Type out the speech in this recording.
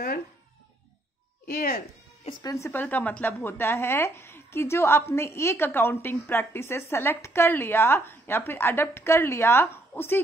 Year. इस principal का मतलब होता है कि जो आपने एक accounting practice select कर लिया या फिर अडॉप्ट कर लिया, उसी।